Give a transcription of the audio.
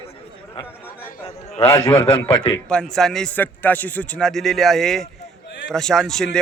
राजवर्धन पाटील. पंचांनी सक्त अशी सूचना दिलेली आहे. प्रशांत शिंदे.